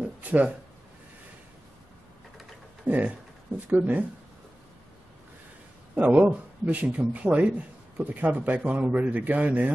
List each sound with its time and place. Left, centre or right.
0.2 s speech: centre
2.9 s speech: centre
5.9 s a man's voice: centre